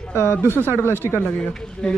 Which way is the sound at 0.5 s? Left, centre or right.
Left.